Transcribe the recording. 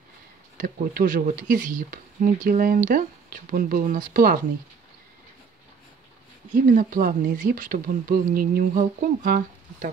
Такой тоже вот изгиб мы делаем, да, чтобы он был у нас плавный. Именно плавный изгиб, чтобы он был не уголком, а вот так.